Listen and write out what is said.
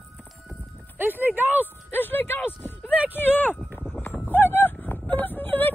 Es schlägt aus! Es schlägt aus! Weg hier! Freunde, wir müssen hier weg!